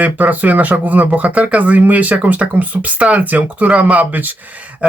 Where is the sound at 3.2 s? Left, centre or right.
Right.